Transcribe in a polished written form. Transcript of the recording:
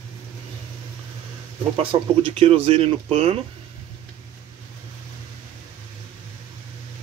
Eu vou passar um pouco de querosene no pano.